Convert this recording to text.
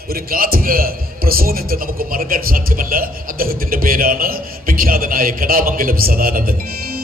ഒരു കാഥിക പ്രസൂനത്തെ നമുക്ക് മറക്കാൻ സാധ്യമല്ല. അദ്ദേഹത്തിന്റെ പേരാണ് വിഖ്യാതനായ കെടാമംഗലം സദാനന്ദൻ.